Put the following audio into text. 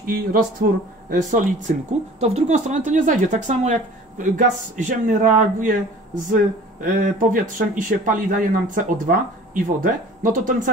I roztwór soli cynku, to w drugą stronę to nie zajdzie. Tak samo jak gaz ziemny reaguje z powietrzem i się pali, daje nam CO2 i wodę, no to ten